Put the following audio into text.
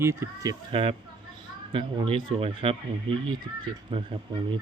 27ครับ นะองค์นี้สวยครับองค์ที่27นะครับองค์นี้